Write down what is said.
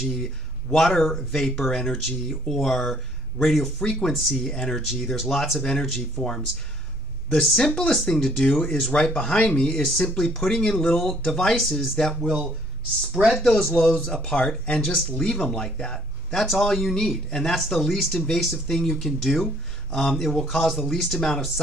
Water vapor energy or radiofrequency energy. There's lots of energy forms. The simplest thing to do is right behind me is simply putting in little devices that will spread those lobes apart and just leave them like that. That's all you need. And that's the least invasive thing you can do. It will cause the least amount of